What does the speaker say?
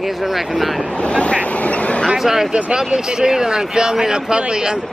Isn't recognized. Okay. I'm sorry, it's a public street and I'm filming a public.